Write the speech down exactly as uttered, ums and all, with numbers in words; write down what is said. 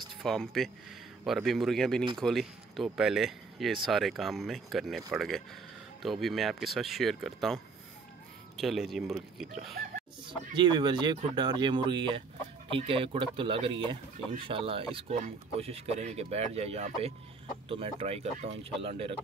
Farm पे, और अभी मुर्गियाँ भी नहीं खोली, तो पहले ये सारे काम में करने पड़ गए। तो अभी मैं आपके साथ शेयर करता हूँ। चले जी मुर्गी की तरफ। जी वीवर, ये खुड्डा और ये मुर्गी है, ठीक है। ये कुड़क तो लग रही है, तो इंशाल्लाह इसको हम कोशिश करेंगे कि बैठ जाए यहाँ पे, तो मैं ट्राई करता हूँ इंशाल्लाह अंडे रख।